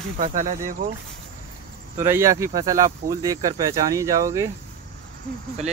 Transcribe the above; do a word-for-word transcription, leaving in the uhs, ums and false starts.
की फसल है देखो, तुरैया की फसल आप फूल देखकर पहचान ही जाओगे।